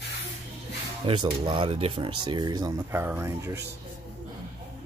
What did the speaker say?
There's a lot of different series on the Power Rangers.